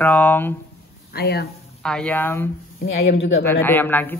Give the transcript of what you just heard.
Terong, Ayam. Ayam. Ini ayam juga dan balado. Ayam lagi.